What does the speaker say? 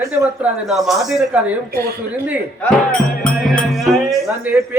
అంటే మాత్రం అది నా మాదిరి కాదు, ఏం పోసూరింది నన్ను ఏ.